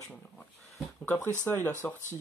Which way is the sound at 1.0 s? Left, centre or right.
Left.